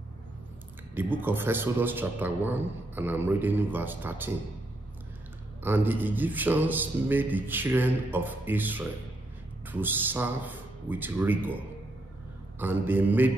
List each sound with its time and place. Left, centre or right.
0.9 s a man's voice: centre
5.6 s a man's voice: centre